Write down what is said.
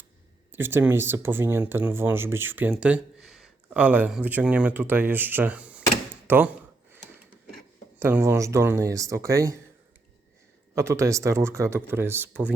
I w tym miejscu powinien ten wąż być wpięty, ale wyciągniemy tutaj jeszcze to. Ten wąż dolny jest ok. A tutaj jest ta rurka, do której jest powinien.